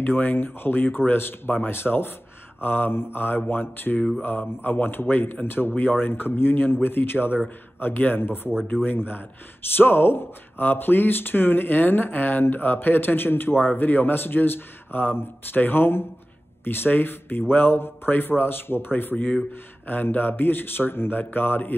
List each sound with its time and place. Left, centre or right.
0.0 s speech: left